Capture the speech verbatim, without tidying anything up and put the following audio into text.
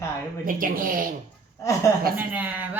เป็นจังแหง นั่นน่ะ.